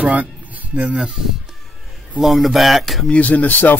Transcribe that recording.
Front, then along the back. I'm using the